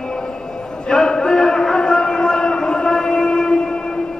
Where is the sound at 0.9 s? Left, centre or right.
Left.